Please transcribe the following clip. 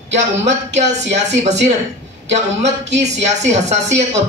क्या उम्मत का सियासी बसीरत, क्या उम्मत की सियासी हसासियत और।